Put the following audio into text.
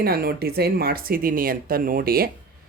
ನಾನು ಡಿಸೈನ್ ಮಾಡಿಸಿದ್ದೀನಿ ಅಂತ ನೋಡಿ.